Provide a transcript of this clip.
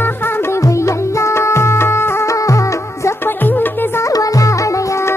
ماښام دی وی الله، زه په انتظار ولاړه یم.